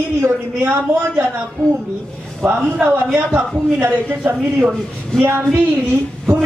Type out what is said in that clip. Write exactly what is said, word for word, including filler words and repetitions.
Milioni mia moja na kumi kwa muda wa miaka kumi narejesha milioni mia mbili kumi.